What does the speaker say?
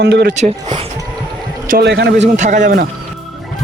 গন্ধ বেরোচ্ছে। চলো, এখানে বেশিক্ষণ থাকা যাবে না।